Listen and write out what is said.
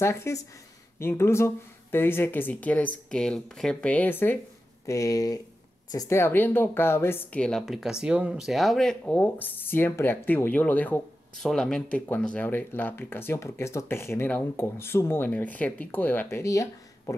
Mensajes. Incluso te dice que si quieres que el GPS se esté abriendo cada vez que la aplicación se abre o siempre activo. Yo lo dejo solamente cuando se abre la aplicación porque esto te genera un consumo energético de batería.